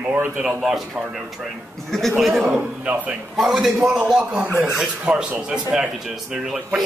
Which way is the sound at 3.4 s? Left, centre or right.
Centre.